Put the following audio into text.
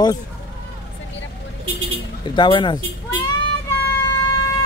Está buenas.